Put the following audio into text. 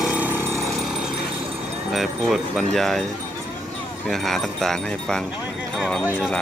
ได้พูดบรรยาย เนื้อหาต่างๆให้ฟังก็มีหลาย